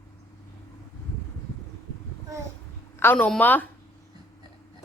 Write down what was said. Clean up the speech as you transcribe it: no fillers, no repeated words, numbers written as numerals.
เอาหนมบ่